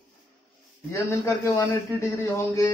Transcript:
ये मिलकर के 180 डिग्री होंगे।